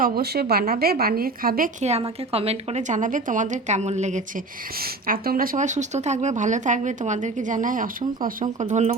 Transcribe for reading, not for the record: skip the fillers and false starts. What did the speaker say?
অবশ্যই বানাবে, বানিয়ে খাবে, খেয়ে আমাকে কমেন্ট করে জানাবে তোমাদের কেমন লেগেছে। আর তোমরা সবাই সুস্থ থাকবে, ভালো থাকবে। তোমাদেরকে জানাই অসংখ্য অসংখ্য ধন্যবাদ।